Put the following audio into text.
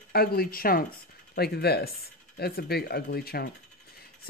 ugly chunks like this. That's a big ugly chunk.